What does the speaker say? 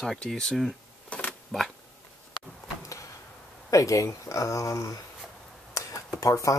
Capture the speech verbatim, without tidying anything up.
Talk to you soon. Bye. Hey gang, um, the part finally.